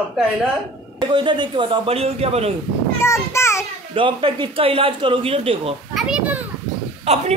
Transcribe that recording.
आपका है ना? देखो इधर देख के बताओ, बड़ी होगी क्या बनोगी? डॉक्टर। डॉक्टर किसका इलाज करोगी? इधर देखो। अपनी।